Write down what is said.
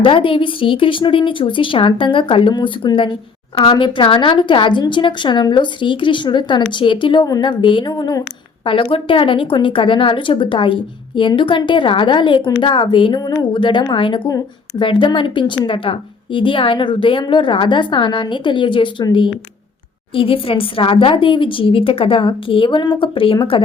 రాధాదేవి శ్రీకృష్ణుడిని చూసి శాంతంగా కళ్ళు మూసుకుందని, ఆమె ప్రాణాలు త్యజించిన క్షణంలో శ్రీకృష్ణుడు తన చేతిలో ఉన్న వేణువును పలగొట్టాడని కొన్ని కథనాలు చెబుతాయి. ఎందుకంటే రాధా లేకుండా ఆ వేణువును ఊదడం ఆయనకు వ్యర్థమనిపించిందట. ఇది ఆయన హృదయంలో రాధా స్థానాన్ని తెలియజేస్తుంది. ఇది ఫ్రెండ్స్, రాధాదేవి జీవిత కథ కేవలం ఒక ప్రేమ కథ.